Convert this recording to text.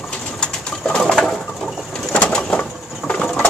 (no speech)